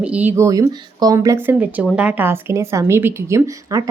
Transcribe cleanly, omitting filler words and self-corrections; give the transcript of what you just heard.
ഈഗോയും കോംപ്ലക്സും വെച്ചുകൊണ്ട് ആ ടാസ്കിനെ സമീപിക്കുകയും ആ.